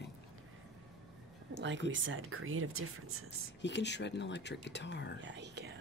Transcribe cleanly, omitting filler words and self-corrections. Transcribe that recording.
Like we said, creative differences. He can shred an electric guitar. Yeah, he can.